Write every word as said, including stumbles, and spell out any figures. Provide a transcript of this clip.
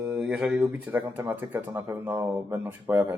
Jeżeli lubicie taką tematykę, to na pewno będą się pojawiać.